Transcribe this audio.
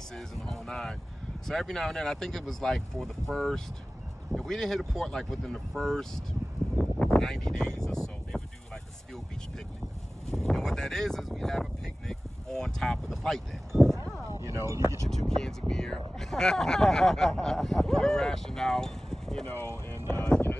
And the whole nine. So every now and then, I think it was like for the first, if we didn't hit a port like within the first 90 days or so, they would do like a Steel Beach picnic. And what that is, is we have a picnic on top of the flight deck. Oh. You know, you get your 2 cans of beer, your ration out, you know, and you know,